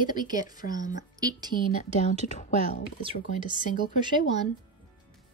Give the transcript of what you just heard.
That we get from 18 down to 12 is we're going to single crochet 1,